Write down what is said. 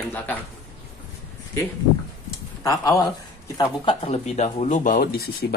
belakang. Oke, tahap awal kita buka terlebih dahulu baut di sisi